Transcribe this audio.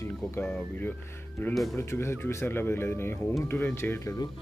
ఇంకొక వీడియోలో ఎప్పుడు చూపిస్తే చూసారు, లేకపోతే లేదు. నేను హోమ్ టూర్ ఏం చేయట్లేదు.